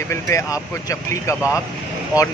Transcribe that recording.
Table पे आपको चपली कबाब और।